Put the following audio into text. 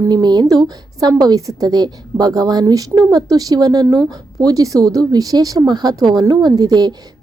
ಹುಣ್ಣಿಮೆಯಂದು ಸಂಭವಿಸುತ್ತದೆ. ಭಗವಾನ್ ವಿಷ್ಣು ಮತ್ತು ಶಿವನನ್ನು ಪೂಜಿಸುವುದು ವಿಶೇಷ ಮಹತ್ವವನ್ನು ಹೊಂದಿದೆ.